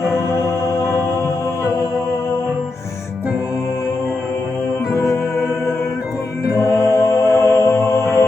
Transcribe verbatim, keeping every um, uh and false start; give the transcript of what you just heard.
꿈을 꾼다.